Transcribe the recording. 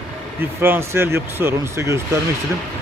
Diferansiyel yapısı var. Onu size göstermek istedim.